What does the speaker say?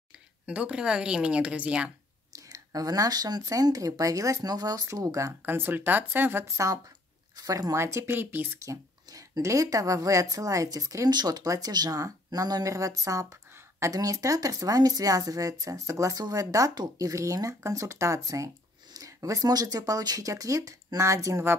Доброго времени, друзья! В нашем центре появилась новая услуга – консультация WhatsApp в формате переписки. Для этого вы отсылаете скриншот платежа на номер WhatsApp. Администратор с вами связывается, согласовывает дату и время консультации. Вы сможете получить ответ на один вопрос.